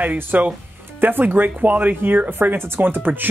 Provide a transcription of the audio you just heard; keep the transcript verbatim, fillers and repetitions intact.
So definitely great quality here, a fragrance that's going to project.